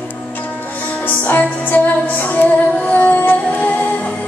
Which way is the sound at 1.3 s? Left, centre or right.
Left.